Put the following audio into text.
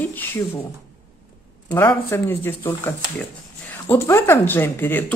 Ничего. Нравится мне здесь только цвет. Вот в этом джемпере.